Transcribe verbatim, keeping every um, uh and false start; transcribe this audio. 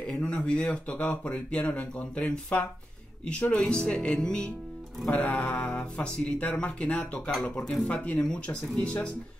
En unos videos tocados por el piano lo encontré en fa y yo lo hice en mi para facilitar más que nada tocarlo, porque en fa tiene muchas cejillas.